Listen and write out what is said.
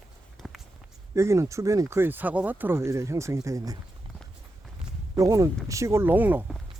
여기는 주변이 거의 사과밭으로 이렇게 형성이 되어 있네요. 요거는 시골 농로.